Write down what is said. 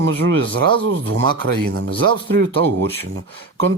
Межує зразу з двома країнами – з Австрією та Угорщиною.